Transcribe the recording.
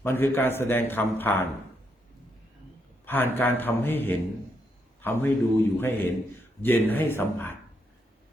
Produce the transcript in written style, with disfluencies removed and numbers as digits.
มันคือการแสดงธรรมผ่านการทำให้เห็น ทำให้ดูอยู่ให้เห็น เย็นให้สัมผัส